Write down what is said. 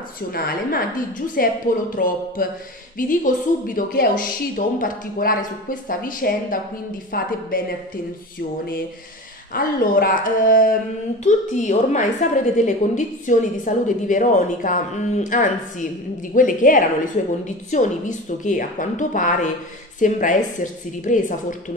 Nazionale, ma di Giuseppe Lotrop. Vi dico subito che è uscito un particolare su questa vicenda, quindi fate bene attenzione. Allora, tutti ormai saprete delle condizioni di salute di Veronica, anzi di quelle che erano le sue condizioni, visto che a quanto pare sembra essersi ripresa fortunatamente.